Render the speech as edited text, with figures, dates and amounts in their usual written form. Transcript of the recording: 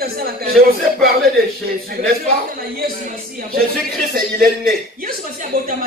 Je vous ai parlé de Jésus, n'est-ce pas? Jésus-Christ, il est né. Yesu Masiya abotama.